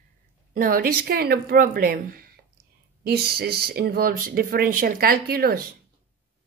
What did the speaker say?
Now, this kind of problem, this involves differential calculus.